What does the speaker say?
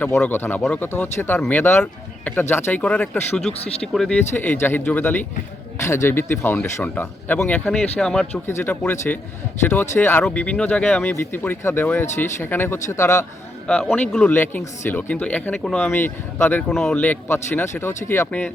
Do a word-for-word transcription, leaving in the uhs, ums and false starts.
বড় কথা না, বড় কথা হচ্ছে তার মেধার একটা যাচাই করার একটা সুযোগ সৃষ্টি করে দিয়েছে এই জাহিদ জোবেদ আলী যে বৃত্তি ফাউন্ডেশনটা। এবং এখানে এসে আমার চোখে যেটা পড়েছে সেটা হচ্ছে, আরও বিভিন্ন জায়গায় আমি বৃত্তি পরীক্ষা দেওয়াছি, সেখানে হচ্ছে তারা আহ, অনেকগুলো ল্যাকিংস ছিল, কিন্তু এখানে কোনো আমি তাদের কোনো ল্যাক পাচ্ছি না। সেটা হচ্ছে কি, আপনি।